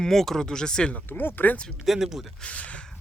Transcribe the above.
Мокро дуже сильно, тому, в принципі, біди не буде.